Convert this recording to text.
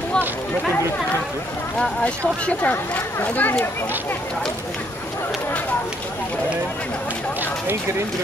Nog een druk knopje. Ja, hij stopt shutter. Hij doet het niet. Eén keer indrukken.